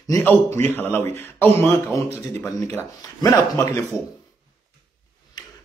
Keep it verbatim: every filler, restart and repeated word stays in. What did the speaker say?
Ni aw kun ye halalaw ye, aw man kan k'anw traité de baninikɛla. N bɛna kuma kelen fɔ.